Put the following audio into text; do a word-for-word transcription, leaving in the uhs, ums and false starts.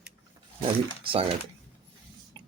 అది సంగతి.